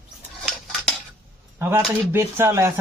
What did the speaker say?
अगं आता ही बेत चालू आहे. असं.